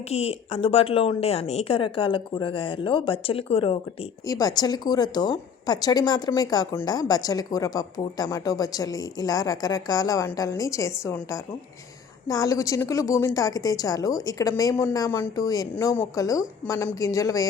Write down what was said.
మనకి అందుబాటులో ఉండే అనేక రకాల కూరగాయల్లో బచ్చలి కూర ఒకటి. ఈ బచ్చలి కూరతో పచ్చడి మాత్రమే కాకుండా బచ్చలి కూర పప్పు, టమాటో బచ్చలి ఇలా రకరకాల వంటల్ని చేస్తూ ఉంటారు. నాలుగు చినుకులు భూమిని తాకితే చాలు ఇక్కడ మేమున్నామంటూ ఎన్నో మొక్కలు మనం గింజలు.